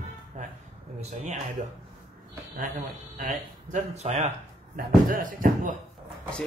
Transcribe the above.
Đấy, mình xoáy nhẹ này được. Đấy, đấy, rất xoáy à, đảm bảo rất là chắc chắn luôn. Sẽ.